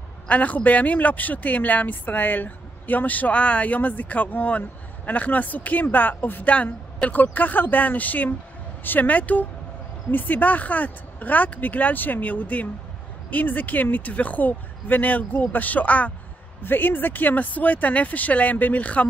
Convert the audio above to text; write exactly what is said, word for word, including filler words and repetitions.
אנחנו בימים לא פשוטים לעם ישראל. יום השואה, יום הזיכרון. אנחנו עסוקים באובדן של כל כך הרבה אנשים שמתו מסיבה אחת, רק בגלל שהם יהודים. אם זה כי הם נטבחו ונהרגו בשואה, ואם זה כי הם מסרו את הנפש שלהם במלחמות.